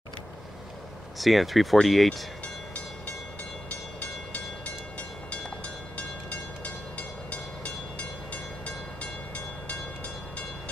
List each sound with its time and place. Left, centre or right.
1.1 s speech: centre
3.6 s train: left